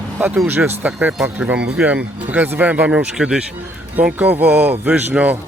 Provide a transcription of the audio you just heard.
A tu już jest ta knajpa, o której wam mówiłem. Pokazywałem wam ją już kiedyś. Bąkowo, Wyżno.